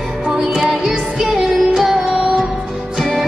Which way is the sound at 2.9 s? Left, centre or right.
Centre.